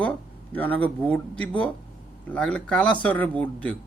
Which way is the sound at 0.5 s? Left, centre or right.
Centre.